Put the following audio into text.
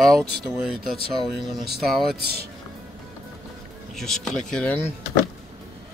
Out the way, that's how you're gonna install it. You just click it in.